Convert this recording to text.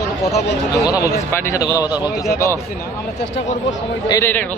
কথা বলছে। কথা বলতেছে, পার্টির সাথে কথা বলতেছে তো। আমরা চেষ্টা করবো সময়। এটা।